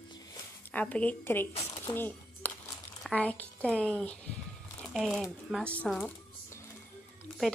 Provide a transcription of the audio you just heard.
Aí eu peguei três pequenininhos. Aí aqui tem maçã.